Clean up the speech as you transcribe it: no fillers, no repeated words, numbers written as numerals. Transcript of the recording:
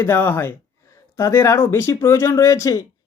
দেওয়া হয়। তাদের আরও বেশি প্রয়োজন রয়েছে।